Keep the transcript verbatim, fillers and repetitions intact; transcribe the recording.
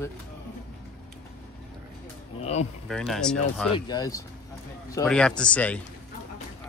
You know, Very nice, Johan. and that's it, guys. So, What do you have to say?